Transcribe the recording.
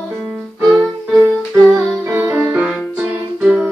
Hanukkah.